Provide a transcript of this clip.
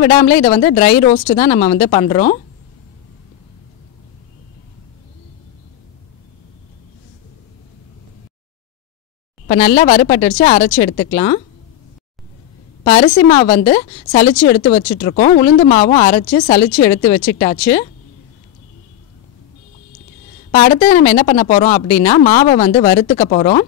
விடாமலே இதை வந்து try roast தான் நம்ம வந்து பண்ணுறோம். இப்போ நல்லா வறுபட்டுருச்சு, அரைச்சி எடுத்துக்கலாம். இப்போ அரிசி மாவு வந்து சலிச்சு எடுத்து வச்சுட்ருக்கோம். உளுந்து மாவும் அரைச்சி சலிச்சு எடுத்து வச்சுக்கிட்டாச்சு. இப்போ அடுத்தது நம்ம என்ன பண்ண போகிறோம் அப்படின்னா மாவை வந்து வறுத்துக்க போகிறோம்.